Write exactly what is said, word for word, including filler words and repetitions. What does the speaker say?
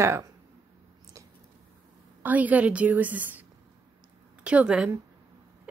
So, all you gotta do is just kill them.